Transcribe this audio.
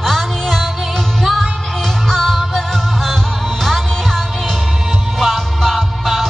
Ani, ani, kain e abel, ani, ani, wa pa pa.